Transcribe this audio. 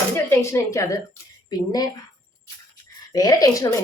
അതിന്റെ ഒരു ടെൻഷൻ എനിക്കത്. പിന്നെ വേറെ ടെൻഷനൊന്നും.